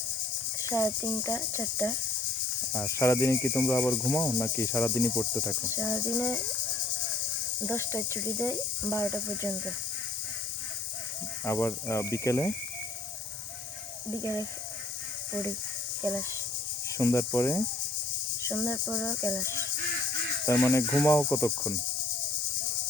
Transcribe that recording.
3:30, 4টা। আর সারাদিনই কি তোমরা আবার ঘুমাও নাকি সারাদিনই পড়তে থাকো? সারাদিনে 10টায় ছুটি দেয়, 12টা পর্যন্ত। আবার বিকেলে? বিকেলে পড়ি ক্লাস। সন্ধ্যার পরে? সন্ধ্যার পরও ক্লাস। তার মানে ঘুমাও কতক্ষণ?